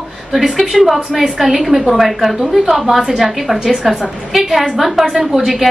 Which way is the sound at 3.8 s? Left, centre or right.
Centre.